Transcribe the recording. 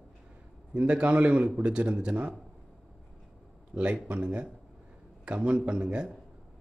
இந்த காணொளி உங்களுக்கு பிடிச்சிருந்துச்சுன்னா லைக் பண்ணுங்கள், கமெண்ட் பண்ணுங்கள்.